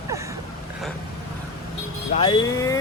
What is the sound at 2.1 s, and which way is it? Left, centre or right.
Speech, centre.